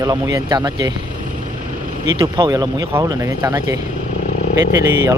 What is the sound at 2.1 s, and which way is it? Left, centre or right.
Speech, centre.